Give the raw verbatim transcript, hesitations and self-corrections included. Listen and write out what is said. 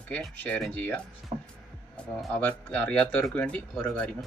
Okay, ഷെയറും ചെയ്യുക. അപ്പോൾ അവർക്ക് അറിയാത്തവർക്ക് വേണ്ടി ഓരോ കാര്യങ്ങൾ.